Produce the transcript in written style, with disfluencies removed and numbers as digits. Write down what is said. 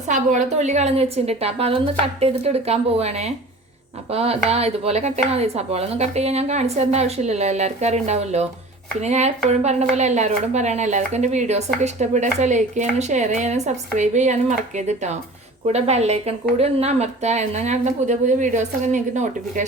സബോള തൊലി കളഞ്ഞ് വെച്ചിട്ടുണ്ട് കേട്ടോ. അപ്പോൾ അതൊന്ന് കട്ട് ചെയ്തിട്ട് എടുക്കാൻ പോവുകയാണേ. അപ്പോൾ അതാ ഇതുപോലെ കട്ട് ചെയ്താൽ മതി. സബോള ഒന്നും കട്ട് ചെയ്യാൻ ഞാൻ കാണിച്ചു തരേണ്ട ആവശ്യമില്ലല്ലോ, എല്ലാവർക്കും അറിയുണ്ടാവുമല്ലോ. പിന്നെ ഞാൻ എപ്പോഴും പറയുന്ന പോലെ എല്ലാവരോടും പറയണം, എല്ലാവർക്കും എന്റെ വീഡിയോസൊക്കെ ഇഷ്ടപ്പെടുക ലൈക്ക് ചെയ്യാനും ഷെയർ ചെയ്യാനും സബ്സ്ക്രൈബ് ചെയ്യാനും മറക്കരുത് കേട്ടോ. കൂടെ ബെല്ലൈക്കൺ കൂടി ഒന്ന് അമർത്തുക. എന്നാൽ ഞാൻ പുതിയ പുതിയ വീഡിയോസൊക്കെ നിങ്ങൾക്ക് നോട്ടിഫിക്കേഷൻ.